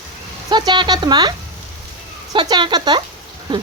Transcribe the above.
ಸ್ವಚ್ಛ ಆಕತ್ತಮ್ಮ, ಸ್ವಚ್ಛ ಆಕತ್ತ.